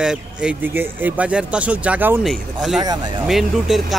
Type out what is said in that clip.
এইদিকে এই বাজার তো আসল জায়গাও নেই, খালি মেন রুটের।